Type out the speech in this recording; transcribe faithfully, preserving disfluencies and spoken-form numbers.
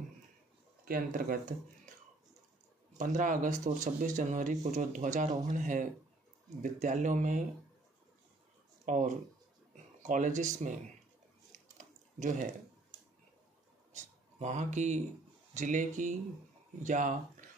के अंतर्गत पंद्रह अगस्त और छब्बीस जनवरी को जो ध्वजारोहण है विद्यालयों में और कॉलेजेस में जो है वहाँ की ज़िले की या।